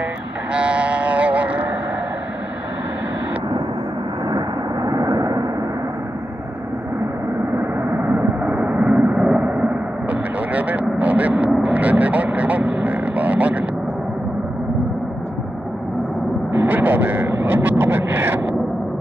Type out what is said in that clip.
Power.